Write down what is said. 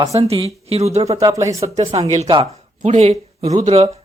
वासंती ही रुद्रप्रतापला हे सत्य सांगेल का? पुढे रुद्र.